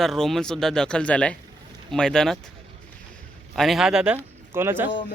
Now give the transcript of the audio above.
रोमनसुद्धा दाखल झाला आहे मैदानात. आणि हा दादा कोणाचा?